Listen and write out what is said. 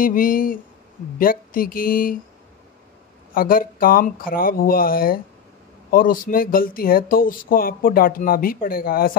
भी व्यक्ति की अगर काम खराब हुआ है और उसमें गलती है तो उसको आपको डांटना भी पड़ेगा। ऐसा।